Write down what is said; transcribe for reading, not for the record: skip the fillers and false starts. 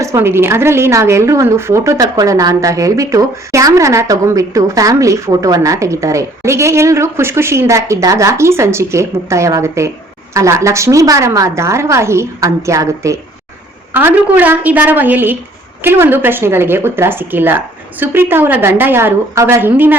ತರಿಸ್ಕೊಂಡಿದ್ದೀನಿ, ಅದರಲ್ಲಿ ನಾವೆಲ್ಲರೂ ಒಂದು ಫೋಟೋ ತಕ್ಕೊಳ್ಳೋಣ ಅಂತ ಹೇಳ್ಬಿಟ್ಟು ಕ್ಯಾಮ್ರಾನ ತಗೊಂಡ್ಬಿಟ್ಟು ಫ್ಯಾಮಿಲಿ ಫೋಟೋವನ್ನ ತೆಗಿತಾರೆ. ಅಲ್ಲಿಗೆ ಎಲ್ಲರೂ ಖುಷಿ ಖುಷಿಯಿಂದ ಇದ್ದಾಗ ಈ ಸಂಚಿಕೆ ಮುಕ್ತಾಯವಾಗುತ್ತೆ. ಅಲ್ಲ, ಲಕ್ಷ್ಮೀ ಬಾರಮ್ಮ ಧಾರಾವಾಹಿ ಅಂತ್ಯ ಆಗುತ್ತೆ. ಆದ್ರೂ ಕೂಡ ಈ ಧಾರಾವಾಹಿಯಲ್ಲಿ ಕೆಲವೊಂದು ಪ್ರಶ್ನೆಗಳಿಗೆ ಉತ್ತರ ಸಿಕ್ಕಿಲ್ಲ. ಸುಪ್ರೀತಾ ಅವರ ಗಂಡ ಯಾರು? ಅವರ ಹಿಂದಿನ